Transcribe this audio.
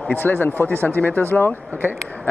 It's less than 40 centimeters long, okay?